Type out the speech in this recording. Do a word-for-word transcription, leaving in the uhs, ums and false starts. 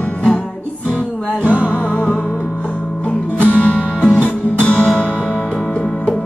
に座ろう。